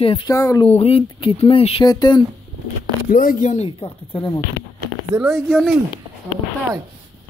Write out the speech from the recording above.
שאפשר להוריד כתמי שתן? לא הגיוני. קח, תצלם אותי. זה לא הגיוני, רבותיי.